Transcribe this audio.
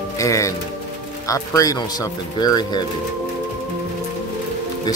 And I prayed on something very heavy. This